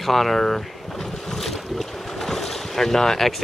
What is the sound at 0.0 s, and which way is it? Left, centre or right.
Speech, centre.